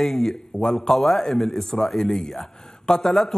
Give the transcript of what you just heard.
والقوائم الإسرائيلية. قتلته.